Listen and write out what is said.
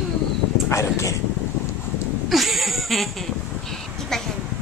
I don't get it. Eat my hand.